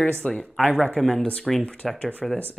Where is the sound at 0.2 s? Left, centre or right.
Left.